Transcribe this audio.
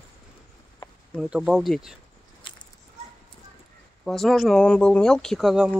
Ну, это обалдеть. Возможно, он был мелкий, когда мы